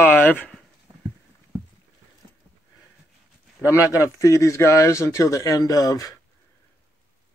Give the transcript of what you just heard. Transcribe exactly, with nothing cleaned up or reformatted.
Five. But I'm not gonna feed these guys until the end of